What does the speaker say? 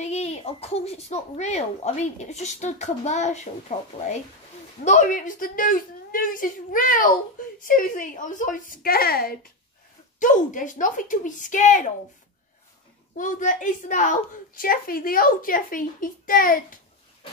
Of course it's not real. I mean, it was just a commercial, probably. No, it was the news. The news is real. Seriously, I'm so scared. Dude, there's nothing to be scared of. Well, there is now. Jeffy, the old Jeffy, he's dead.